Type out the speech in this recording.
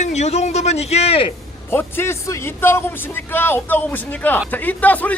이 정도면 이게 버틸 수 있다고 보십니까? 없다고 보십니까? 자, 있다 소리.